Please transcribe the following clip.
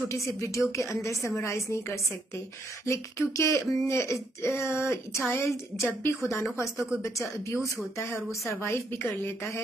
छोटी सी वीडियो के अंदर समराइज नहीं कर सकते, लेकिन क्योंकि चाइल्ड जब भी खुदा न खास्ता कोई बच्चा अब्यूज़ होता है और वो सर्वाइव भी कर लेता है।